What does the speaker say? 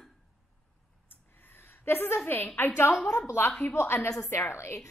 This is the thing. I don't want to block people unnecessarily.